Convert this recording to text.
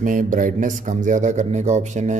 में ब्राइटनेस कम ज़्यादा करने का ऑप्शन है।